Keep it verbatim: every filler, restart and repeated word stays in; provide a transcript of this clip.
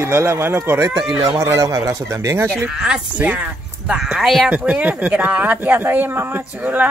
No la mano correcta. Y le vamos a regalar un abrazo también, Ashley. Gracias. ¿Sí? Vaya, pues, gracias, oye, mamá chula.